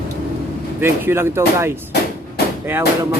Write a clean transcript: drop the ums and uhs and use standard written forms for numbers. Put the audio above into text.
Feng shui lang ito, guys. Kaya walang